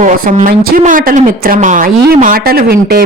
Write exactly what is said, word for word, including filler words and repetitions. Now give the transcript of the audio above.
కోసం మంచి మాటలు మిత్రమా. ఈ మాటలు వింటే.